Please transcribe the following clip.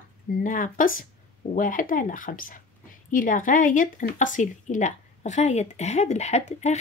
ناقص 1 على 5، إلى غاية أن أصل إلى غاية هذا الحد.